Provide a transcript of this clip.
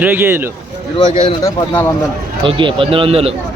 20 కేజీలు. 20 కేజీలు అంటే 1400. ఓకే, 1400.